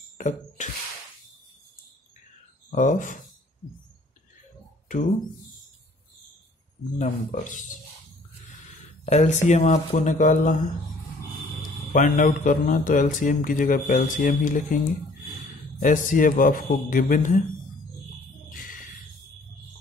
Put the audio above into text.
Product of two numbers. LCM आपको निकालना है, फाइंड आउट करना है, तो एलसीएम की जगह पे एलसीएम ही लिखेंगे। एचसीएफ आपको गिवन है।